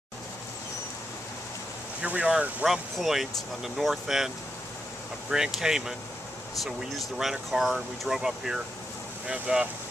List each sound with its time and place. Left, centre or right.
2.0 s speech: centre
2.6 s speech: centre
5.3 s speech: centre